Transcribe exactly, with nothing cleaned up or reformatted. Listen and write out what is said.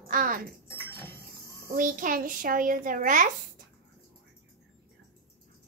Um, we can show you the rest.